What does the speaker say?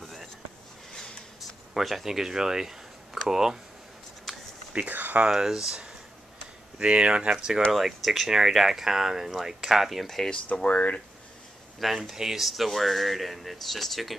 Of it, which I think is really cool because then you don't have to go to like dictionary.com and like copy and paste the word, then paste the word, and it's just too